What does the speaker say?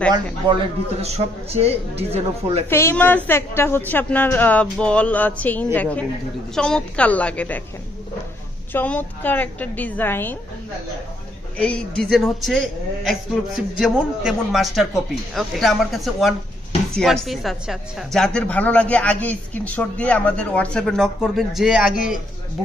One বলের ভিতরে সবচেয়ে ডিজাইনফুল ফেমাস একটা হচ্ছে আপনার বল চেইন দেখেন, চমৎকার লাগে দেখেন, চমৎকার একটা ডিজাইন। এই ডিজাইন হচ্ছে এক্সক্লুসিভ যেমন তেমন মাস্টার কপি। এটা আমার কাছে ওয়ান পিস আছে। আচ্ছা আচ্ছা, যাদের ভালো লাগে আগে স্ক্রিনশট দিয়ে আমাদের হোয়াটসঅ্যাপে নক করবেন, যে আগে।